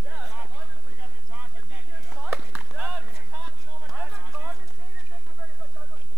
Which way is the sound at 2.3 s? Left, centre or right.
Right.